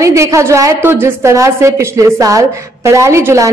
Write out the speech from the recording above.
देखा जाए तो जिस तरह से पिछले साल पराली जलाने।